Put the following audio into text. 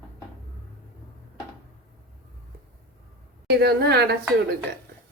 ഇതൊന്ന് അടച്ചു കൊടുക്കുക.